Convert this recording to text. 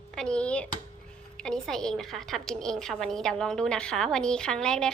อันนี้ใส่เองนะคะทำกินเองค่ะวันนี้เดี๋ยวลองดูนะคะ วันนี้ครั้งแรกเลย